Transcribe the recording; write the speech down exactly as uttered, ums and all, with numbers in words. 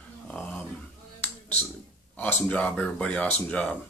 Um, awesome job, everybody. Awesome job.